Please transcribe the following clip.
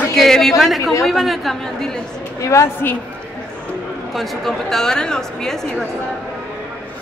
Porque vivan, ¿cómo iba en el camión? Diles. Iba así, con su computadora en los pies y iba así.